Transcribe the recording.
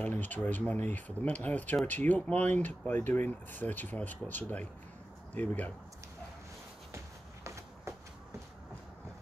Challenge to raise money for the mental health charity York Mind by doing 35 squats a day. Here we go.